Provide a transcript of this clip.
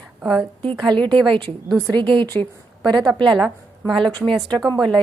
ती खाली ठेवायची, दुसरी घ्यायची. परत आपल्याला महालक्ष्मी अष्टकम बोलायचं.